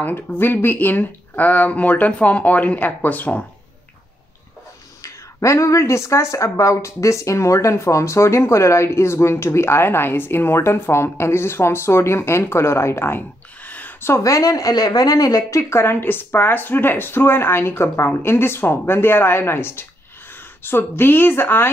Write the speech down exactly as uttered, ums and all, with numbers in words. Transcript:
Will be in uh, molten form or in aqueous form. When we will discuss about this in molten form, sodium chloride is going to be ionized in molten form, and this is from sodium and chloride ion. So when an, when an electric current is passed through, the, through an ionic compound in this form, when they are ionized, so these ions